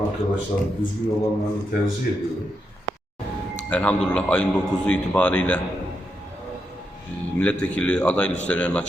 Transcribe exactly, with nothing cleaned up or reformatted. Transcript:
Arkadaşlar düzgün olanlarını tercih ediyorum. Elhamdülillah ayın dokuzu itibariyle milletvekili aday listelerinin.